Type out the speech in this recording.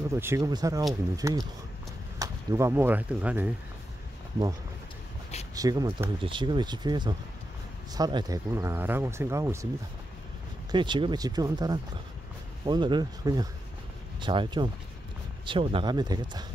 저도 지금을 살아가고 있는 중이고, 누가 뭘 하든 간에 뭐 지금은 또 이제 지금에 집중해서 살아야 되구나 라고 생각하고 있습니다. 그냥 지금에 집중한다라는 거. 오늘을 그냥 잘 좀 채워나가면 되겠다.